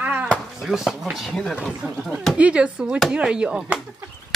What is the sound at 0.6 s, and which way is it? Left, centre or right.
Speech, centre.